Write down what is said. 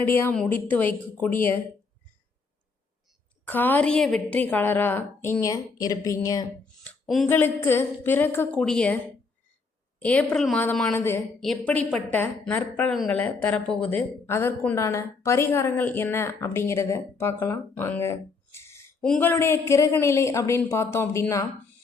உடனடியாக முடித்து வைக்கக்கூடிய காரிய வெற்றிக்காரராக நீங்கள் இருப்பீங்க. உங்களுக்கு பிறக்கக்கூடிய ஏப்ரல் மாதமானது எப்படிப்பட்ட நற்பலன்களை தரப்போகுது, அதற்குண்டான பரிகாரங்கள் என்ன அப்படிங்கிறத பார்க்கலாம் வாங்க. உங்களுடைய கிரகநிலை அப்படின்னு பார்த்தோம் அப்படின்னா,